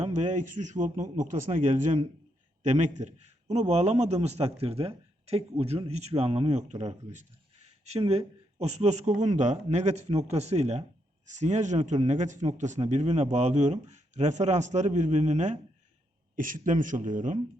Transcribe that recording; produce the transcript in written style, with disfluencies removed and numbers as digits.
Veya eksi 3 volt noktasına geleceğim demektir. Bunu bağlamadığımız takdirde tek ucun hiçbir anlamı yoktur arkadaşlar. Şimdi osiloskopun da negatif noktasıyla sinyal jeneratörün negatif noktasını birbirine bağlıyorum. Referansları birbirine eşitlemiş oluyorum.